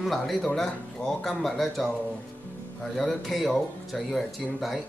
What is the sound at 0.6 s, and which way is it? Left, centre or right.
Speech, centre.